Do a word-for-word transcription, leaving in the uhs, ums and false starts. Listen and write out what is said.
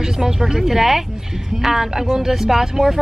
It's Mom's birthday today, and I'm going to the spa tomorrow for